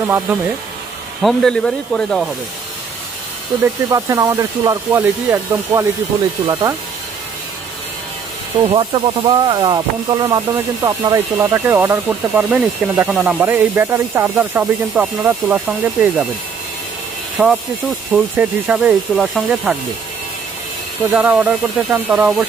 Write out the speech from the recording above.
মাধ্যমে home delivery করে দেওয়া হবে। তো দেখতে পাচ্ছেন আমাদের চুলার কোয়ালিটি, একদম কোয়ালিটিফুল এই চুলাটা। তো হোয়াটসঅ্যাপ অথবা ফোন কলের মাধ্যমে কিন্তু আপনারা এই চুলাটাকে অর্ডার করতে পারবেন স্ক্রিনে দেখানো নাম্বারে। এই ব্যাটারি, চার্জার সবই কিন্তু আপনারা চুলার সঙ্গে পেয়ে যাবেন। সব কিছু ফুল সেট হিসাবে এই চুলার সঙ্গে থাকবে। তো যারা অর্ডার করতে চান তারা অবশ্যই।